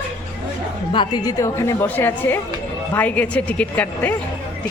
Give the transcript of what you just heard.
ভাতিজিতে ওখানে বসে আছে, ভাই গেছে টিকিট কাটতে।